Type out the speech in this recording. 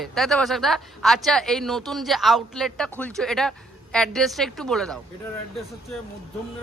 তাই তো বসাকদা? আচ্ছা, এই নতুন যে আউটলেটটা খুলছো, এটা অ্যাড্রেসটা একটু বলে দাও। এটার অ্যাড্রেস হচ্ছে মধ্যমগ্রাম।